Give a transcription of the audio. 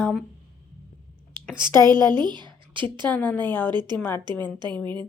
ಸ್ಟೈಲಲ್ಲಿ ಚಿತ್ರಾನ್ನನ ಯಾವ ರೀತಿ ಮಾಡ್ತೀವಿ ಅಂತ ಈ ವಿಡಿಯೋ.